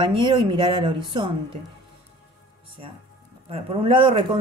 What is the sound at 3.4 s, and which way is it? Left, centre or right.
Speech, right.